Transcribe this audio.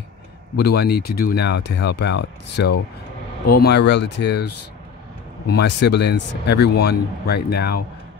What do I need to do now to help out? So all my relatives, my siblings, everyone right now.